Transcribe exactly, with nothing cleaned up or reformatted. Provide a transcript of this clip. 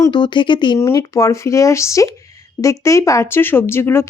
দু থেকে তিন মিনিট পর ফিরে আসছি। দেখতেই পারছো সবজিগুলো।